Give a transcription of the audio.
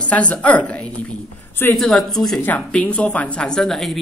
32个 ATP。所以这个猪选项丙所产生的 ATP。